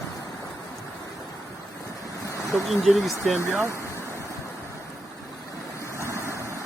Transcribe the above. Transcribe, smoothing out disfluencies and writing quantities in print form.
Çok incelik isteyen bir av.